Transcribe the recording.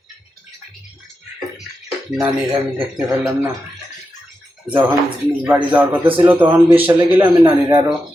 নানির আমি দেখতে পেলাম না। যখন বাড়ি যাওয়ার কথা ছিল তখন 20 সালে গেলে আমি নানির আরও।